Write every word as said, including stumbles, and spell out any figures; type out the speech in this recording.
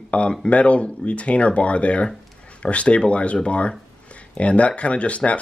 um, metal retainer bar there, or stabilizer bar, and that kind of just snaps.